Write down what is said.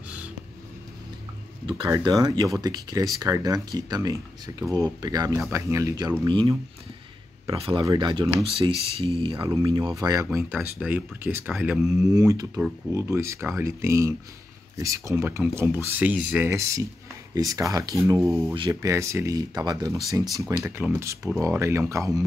Do cardan, e eu vou ter que criar esse cardan aqui também. Isso aqui eu vou pegar a minha barrinha ali de alumínio. Pra falar a verdade, eu não sei se alumínio vai aguentar isso daí, porque esse carro ele é muito torcudo. Esse carro ele tem esse combo aqui, um combo 6S. Esse carro aqui no GPS ele tava dando 150 km por hora. Ele é um carro